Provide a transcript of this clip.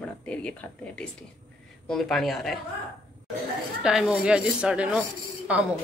बनाते हैं, ये खाते हैं टेस्टी। मुँह में पानी आ रहा है। टाइम हो गया जी 9:30, काम हो गया।